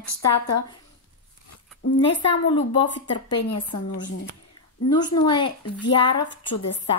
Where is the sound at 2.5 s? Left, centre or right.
Centre.